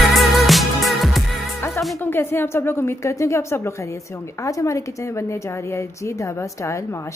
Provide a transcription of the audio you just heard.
अस्सलाम वालेकुम, कैसे हैं आप सब लोग? उम्मीद करती हूँ कि आप सब लोग खैरियत से होंगे। आज हमारे किचन में बनने जा रही है जी ढाबा स्टाइल माश।